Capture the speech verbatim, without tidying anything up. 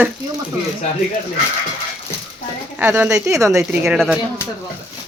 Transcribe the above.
ಅದೊಂದು ಐತಿ, ಇದೊಂದು ಐತ್ರಿ. ಈಗ ಎರಡು ಅದಾವ್ರಿ.